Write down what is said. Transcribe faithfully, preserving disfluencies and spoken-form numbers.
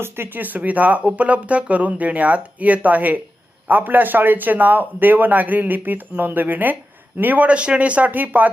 दुरुस्तीची सुविधा उपलब्ध करून देण्यात येत आहे. आपल्या शाळेचे नाव देवनागरी लिपीत नोंदविणे. निवड श्रेणीसाठी पाच.